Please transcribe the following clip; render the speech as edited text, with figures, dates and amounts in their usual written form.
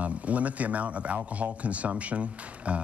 Limit the amount of alcohol consumption.